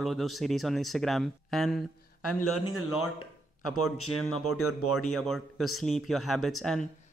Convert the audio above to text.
Those series on Instagram, and I'm learning a lot about gym, about your body, about your sleep, your habits, and